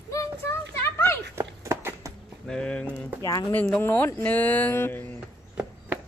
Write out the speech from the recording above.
1 2 3ไป หนึ่ง อย่างหนึ่งตรงโน้นหนึ่ง หนึ่ง